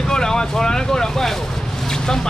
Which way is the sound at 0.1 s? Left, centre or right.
Centre.